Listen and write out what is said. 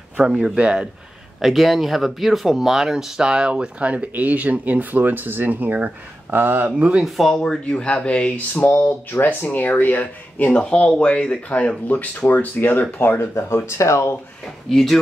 from your bed. Again, you have a beautiful modern style with kind of Asian influences in here. Moving forward, you have a small dressing area in the hallway that kind of looks towards the other part of the hotel. You do